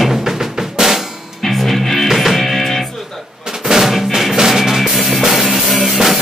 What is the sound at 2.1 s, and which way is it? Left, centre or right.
Music, centre.